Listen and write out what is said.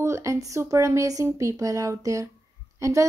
And super amazing people out there, and